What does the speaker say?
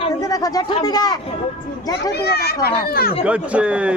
দেখো জেঠুর দিকে, জেঠুর দিকে দেখো। করছে।